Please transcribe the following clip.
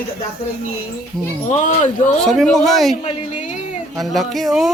Oh, doon. Sabi mo, hi. Yung maliliit. Ang laki oh.